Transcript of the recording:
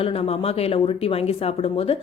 நம்ம அம்மா கையில் உருட்டி வாங்கி சாப்பிடும்போது.